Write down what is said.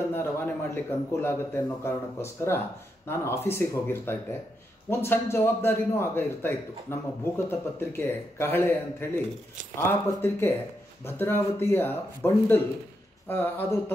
ರವಾನೆ ಮಾಡಲಿಕ್ಕೆ ಅನುಕೂಲ ಆಗುತ್ತೆ ಅನ್ನೋ ಕಾರಣಕ್ಕೋಸ್ಕರ ನಾನು ಆಫೀಸಿಗೆ ಹೋಗಿರ್ತಾ ಇದ್ದೆ. ಒಂದು ಸಣ್ಣ ಜವಾಬ್ದಾರಿನೂ ಆಗ ಇರ್ತಾ ಇತ್ತು. ನಮ್ಮ ಭೂಗತ ಪತ್ರಿಕೆ ಕಹಳೆ ಅಂಥೇಳಿ ಆ ಪತ್ರಿಕೆ ಭದ್ರಾವತಿಯ ಬಂಡಲ್ ಅದು.